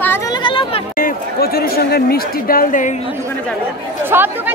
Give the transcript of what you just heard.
কচুরির সঙ্গে মিষ্টি ডাল দেয়, এই দোকানে যাবে না। সব দোকান।